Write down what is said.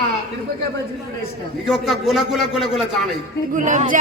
మిరపకాయ బజ్జీలు కూడా వేసిన. ఈ యొక్క గుల గుల గుల గుల చామై. గులాబ్.